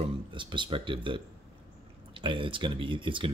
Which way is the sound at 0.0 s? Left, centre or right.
Centre.